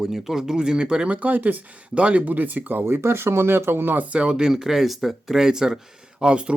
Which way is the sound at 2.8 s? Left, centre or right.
Right.